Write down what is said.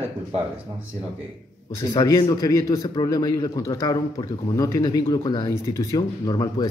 De culpables, ¿no? Sino que O sea, sabiendo que había todo ese problema, ellos le contrataron porque como no tienes vínculo con la institución, normal puedes.